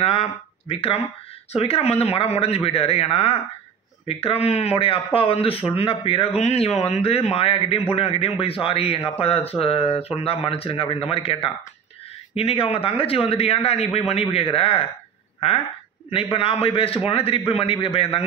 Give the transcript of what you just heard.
Vikram. So Vikram வந்து மனம் உடஞ்சி போயிட்டார். ஏன்னா விக்ரமுடைய அப்பா வந்து சொன்ன பிறகும் இவன் வந்து மாயாக்கிட்டேயும் பூர்ணிமாக்கிட்டேயும் போய் சாரி எங்கள் அப்பா தான் சொன்னா மன்னிச்சிருங்க அப்படின்ற மாதிரி கேட்டான். இன்றைக்கி அவங்க தங்கச்சி வந்துட்டு ஏன்டா நீ போய் மன்னிப்பு கேட்குற, இப்போ நான் போய் பேசிட்டு போனேன்னா திருப்பி போய் மன்னிப்பு கேட்பேன், என்.